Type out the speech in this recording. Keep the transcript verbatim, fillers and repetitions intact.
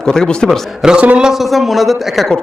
কথা কি বুঝতে পারছেন? রাসূলুল্লাহ সাল্লাল্লাহু আলাইহি ওয়াসাল্লাম মোনাজাত একা করতেন।